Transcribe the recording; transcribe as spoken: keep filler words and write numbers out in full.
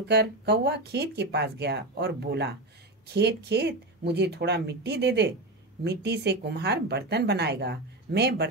कर कौवा खेत के पास गया और बोला, खेत खेत मुझे थोड़ा मिट्टी दे दे, मिट्टी से कुम्हार बर्तन बनाएगा, मैं।